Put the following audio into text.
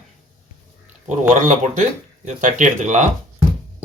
ஒரு உரலில் போட்டு இதை தட்டி எடுத்துக்கலாம்.